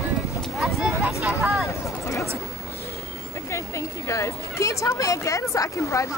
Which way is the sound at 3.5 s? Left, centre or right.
Left.